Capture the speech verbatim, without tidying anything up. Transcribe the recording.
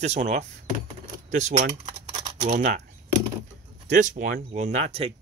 This one off. This one will not. This one will not take.